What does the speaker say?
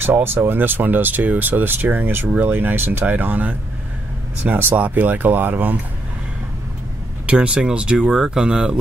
Also, and this one does too, so the steering is really nice and tight on it. It's not sloppy like a lot of them. Turn signals do work on the